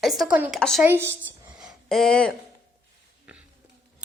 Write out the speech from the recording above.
Jest to konik A6.